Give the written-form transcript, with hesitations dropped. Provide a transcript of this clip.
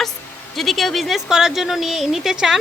যদি কেউ বিজনেস করার জন্য নিতে চান।